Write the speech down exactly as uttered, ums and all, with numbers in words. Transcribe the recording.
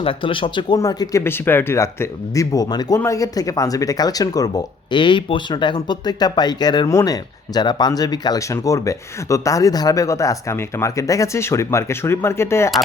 রাখতে হলে সবচেয়ে কোন মার্কেটকে বেশি প্রায়োরিটি রাখতে দিব, মানে কোন মার্কেট থেকে পাঞ্জাবিটা কালেকশন করব, এই প্রশ্নটা এখন প্রত্যেকটা পাইকারের মনে যারা পাঞ্জাবি কালেকশন করবে। তো তারই ধারাবাহিকতা আজকে আমি একটা মার্কেট দেখাচ্ছি, শরীফ মার্কেট। শরীফ মার্কেটে।